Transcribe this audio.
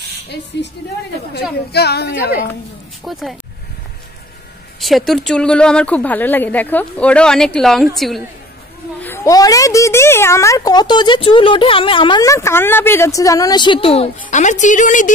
এই সৃষ্টি দেওয়ারে যাবে? কোথায়? সেতুর চুলগুলো আমার খুব ভালো লাগে, দেখো ওরও অনেক লং চুল। ওরে দিদি, আমার কত যে চুল ওঠে, আমার না কান্না পেয়ে যাচ্ছে জানো না সেতু, আমার চিরুনি।